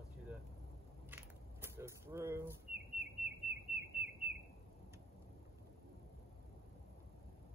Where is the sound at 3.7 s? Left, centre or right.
Left.